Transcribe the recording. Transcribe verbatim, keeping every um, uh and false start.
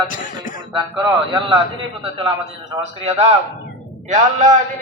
দিনের সহি বুঝ দান করো। ইয়া আল্লাহ, দিনের পথে চলা আমাদের জন্য সহজ করিয়া দাও। ইয়া আল্লাহ।